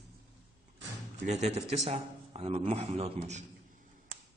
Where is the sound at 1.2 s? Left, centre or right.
Right.